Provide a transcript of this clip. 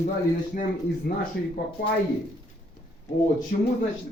Далі почнемо із нашої папаї. От, чому, значить,